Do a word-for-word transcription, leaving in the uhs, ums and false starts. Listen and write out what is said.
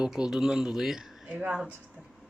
Soğuk olduğundan dolayı Eve aldırdım.